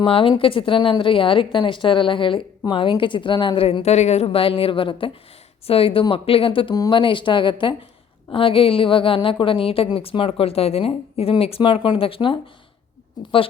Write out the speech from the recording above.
ಮಾವಿನಕಾಯಿ ಚಿತ್ರಾನ್ನ ಅಂದರೆ ಯಾರಿಗೆ ತಾನೇ ಇಷ್ಟ ಇರಲ್ಲ ಹೇಳಿ? ಮಾವಿನಕಾಯಿ ಚಿತ್ರಾನ್ನ ಅಂದರೆ ಎಂಥವ್ರಿಗಾದ್ರೂ ಬಾಯಲ್ಲಿ ನೀರು ಬರುತ್ತೆ. ಸೊ ಇದು ಮಕ್ಕಳಿಗಂತೂ ತುಂಬಾ ಇಷ್ಟ ಆಗುತ್ತೆ. ಹಾಗೆ ಇಲ್ಲಿ ಇವಾಗ ಅನ್ನ ಕೂಡ ನೀಟಾಗಿ ಮಿಕ್ಸ್ ಮಾಡ್ಕೊಳ್ತಾ ಇದ್ದೀನಿ. ಇದು ಮಿಕ್ಸ್ ಮಾಡ್ಕೊಂಡ ತಕ್ಷಣ ಫಸ್ಟ್.